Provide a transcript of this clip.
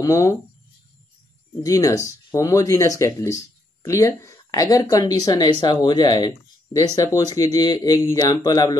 Homogeneous catalyst. Clear? अगर condition ऐसा हो जाए, जैसे सपोज कीजिए एक एग्जांपल आप।